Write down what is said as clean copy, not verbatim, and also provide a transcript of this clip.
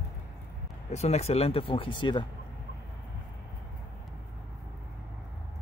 Es un excelente fungicida.